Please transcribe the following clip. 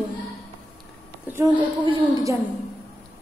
তো চলুন তার কবি জীবনটি জানি।